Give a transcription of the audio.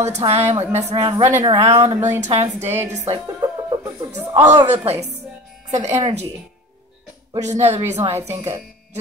The time, like messing around, running around a million times a day, just like boop, boop, boop, boop, boop, just all over the place. Because I have energy, which is another reason why I think that.